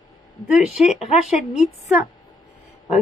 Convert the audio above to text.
De chez Rachel Mitz.